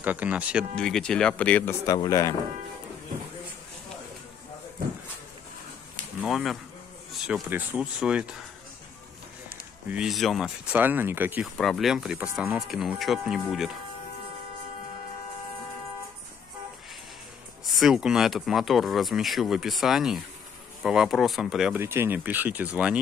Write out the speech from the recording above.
Как и на все двигателя, предоставляем. Номер, все присутствует. Везем официально, никаких проблем при постановке на учет не будет. Ссылку на этот мотор размещу в описании. По вопросам приобретения пишите, звоните.